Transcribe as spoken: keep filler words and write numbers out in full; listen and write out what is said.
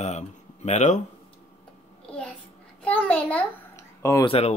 Um, meadow? Yes. Tomato. Oh, is that a